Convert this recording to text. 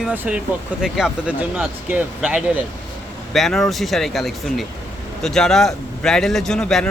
শাড়ির পক্ষ থেকে আপনাদের জন্য আজকে ব্রাইডালের বেনারসি শাড়ি কালেকশন নিয়ে। তো যারা ব্রাইডালের জন্য।